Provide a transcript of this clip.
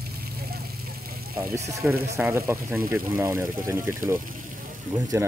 विशेष गरेर साँझ पख चाहिँ निकै घुम्न आउनेहरूको चाहिँ निकै ठुलो घुइँचो।